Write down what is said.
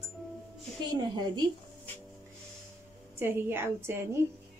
وكاينه هذه حتى هي عاوتاني.